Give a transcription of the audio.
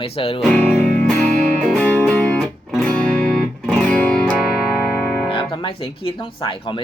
รสเซอร์ด้วย นะครับทำไมเสียง clean ต้องใส่คอมเพร